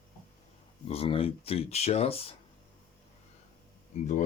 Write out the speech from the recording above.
Знайти час.